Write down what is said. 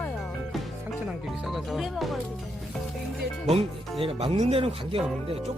상처 남기기 썩어서 오래 먹어야 되잖아요. 얘가 막는 데는 관계없는데 조금.